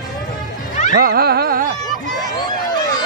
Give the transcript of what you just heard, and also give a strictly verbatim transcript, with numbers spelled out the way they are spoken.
Ha ha ha ha.